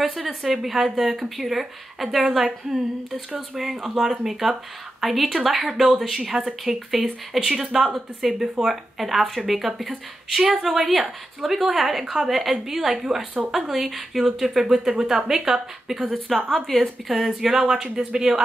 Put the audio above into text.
Person is sitting behind the computer and they're like, this girl's wearing a lot of makeup. I need to let her know that she has a cake face and she does not look the same before and after makeup because she has no idea. So let me go ahead and comment and be like, you are so ugly, you look different with and without makeup, because it's not obvious because you're not watching this video.